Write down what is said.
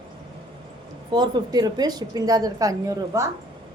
450 rupees. Shipping charge അടക്കം 500 രൂപ.